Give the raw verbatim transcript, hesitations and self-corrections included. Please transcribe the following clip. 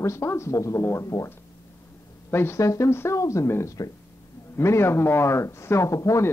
Responsible to the Lord for it. They've set themselves in ministry. Many of them are self-appointed.